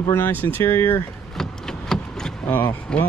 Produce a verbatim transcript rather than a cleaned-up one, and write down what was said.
Super nice interior. Uh, well.